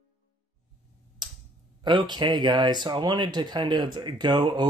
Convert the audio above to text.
Okay guys, so I wanted to kind of go